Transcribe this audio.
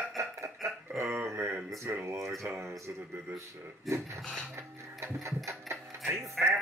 Oh man, it's been a long time since I did this shit. Are you